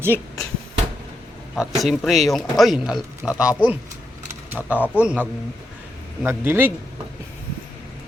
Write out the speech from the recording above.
At siyempre yung, ay, natapon. Natapon, nagdilig.